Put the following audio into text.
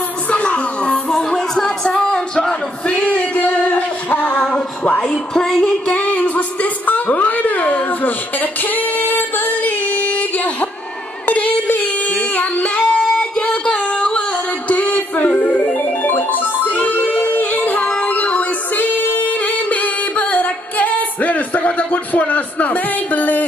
I won't waste my time trying to figure out why you playing games. What's this all Ladies? And I can't believe you're hurting me. I met your girl, what a difference. What you see in her, you ain't seen in me. But I guess Ladies, take out a good phone and snap. Make believe.